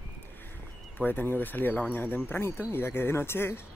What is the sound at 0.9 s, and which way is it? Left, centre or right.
Speech, left.